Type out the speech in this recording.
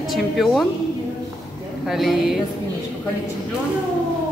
Чемпион. Халид. Халид чемпион.